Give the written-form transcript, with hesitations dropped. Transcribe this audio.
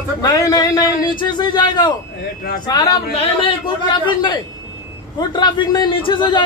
नहीं नहीं नहीं, नीचे से जाएगा वो सारा। नहीं नहीं, कोई ट्रैफिक नहीं, कोई ट्रैफिक नहीं, नीचे से जाएगा।